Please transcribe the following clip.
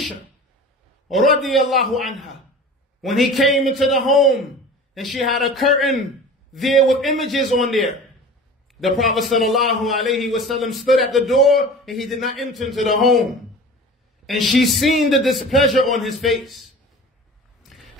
Radiallahu anha, when he came into the home and she had a curtain there with images on there, the Prophet sallallahu alaihi wasallam stood at the door and he did not enter into the home. And she seen the displeasure on his face.